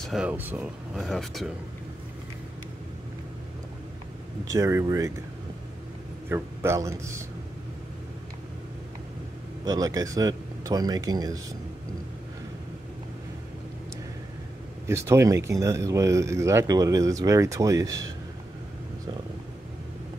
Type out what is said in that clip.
Hell, so I have to jerry rig your balance. But like I said, toy making is toy making. That is exactly what it is. It's very toyish. So.